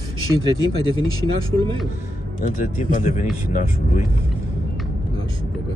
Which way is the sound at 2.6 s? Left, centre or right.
Left.